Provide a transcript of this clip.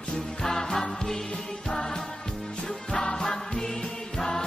축하합니다. 축하합니다.